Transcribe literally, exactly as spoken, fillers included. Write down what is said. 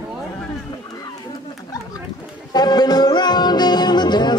Stepping around in the desert.